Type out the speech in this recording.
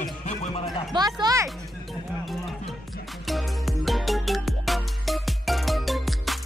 Boa sorte!